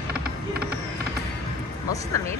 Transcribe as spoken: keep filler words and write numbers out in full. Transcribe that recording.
Most of the meat.